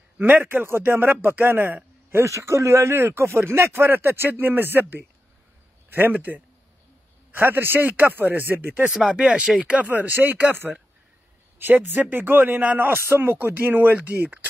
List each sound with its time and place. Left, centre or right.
0.2 s a man's voice: right
2.2 s a man's voice: right
7.3 s a man's voice: right
8.9 s speech: centre
9.8 s a man's voice: right